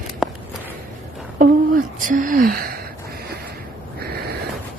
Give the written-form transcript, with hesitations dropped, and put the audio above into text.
ও আচ্ছা।